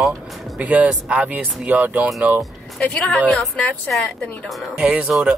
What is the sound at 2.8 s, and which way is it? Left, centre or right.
A woman's voice, left.